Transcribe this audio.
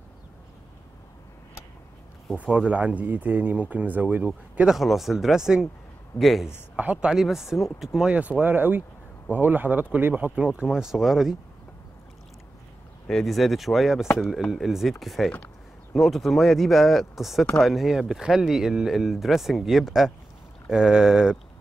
وفاضل عندي إيه تاني ممكن نزوده كده؟ خلاص ال dressing جاهز. هحط عليه بس نقطة مية صغيرة قوي، وهقول لحضراتكم ليه بحط نقطة المية الصغيرة دي. هي دي زادت شوية بس الزيت كفاية. نقطة المية دي بقى قصتها ان هي بتخلي ال dressing يبقى.